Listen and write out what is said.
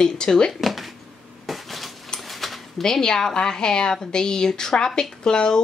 To it. Then, y'all, I have the Tropicglow